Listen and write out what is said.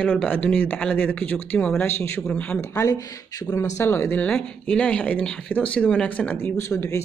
Walba aad dunida dacaladeeda ka joogtiin, waa walaashiin Shukri Maxamed Cali, Shukri Masala, idin leh Ilaahay ha idin xafido sida wanaagsan aad iigu soo duceysa.